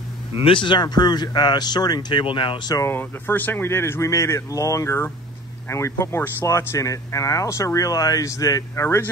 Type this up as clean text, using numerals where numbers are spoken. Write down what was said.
And this is our improved sorting table now. So the first thing we did is we made it longer and we put more slots in it. And I also realized that